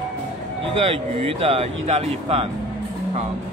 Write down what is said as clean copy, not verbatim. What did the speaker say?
一个鱼的意大利饭，好。